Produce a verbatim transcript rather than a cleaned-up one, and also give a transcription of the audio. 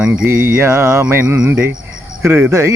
ഹൃദയ.